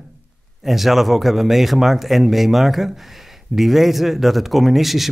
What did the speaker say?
En zelf ook hebben meegemaakt en meemaken, die weten dat het communistische